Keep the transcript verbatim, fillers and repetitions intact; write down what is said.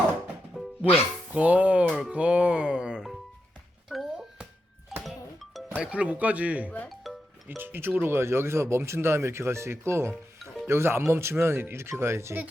뭐야? 걸, 걸. 도, 개. 아니, 글로 못 가지. 왜? 이, 이쪽으로 가야지. 여기서 멈춘 다음에 이렇게 갈 수 있고, 여기서 안 멈추면 이렇게 가야지.